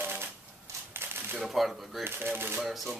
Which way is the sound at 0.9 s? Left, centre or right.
Right.